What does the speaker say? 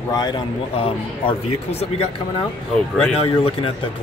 Ride on our vehicles that we got coming out. Oh, great. Right now you're looking at the